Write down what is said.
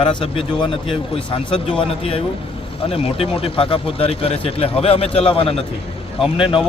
ધારાસભ્ય જોવા નથી આવ્યું, કોઈ સાંસદ જોવા નથી આવ્યું અને મોટી મોટી ફાંકા ફોજદારી કરે છે. એટલે હવે અમે ચલાવવાના નથી. અમને નવો